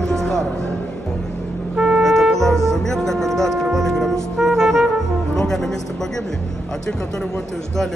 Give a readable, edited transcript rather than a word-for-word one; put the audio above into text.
Старого. Это было заметно, когда открывали гробницу Тутанхамона. Много на месте погибли, а те, которые вот ждали.